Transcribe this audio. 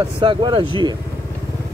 Saguaragi.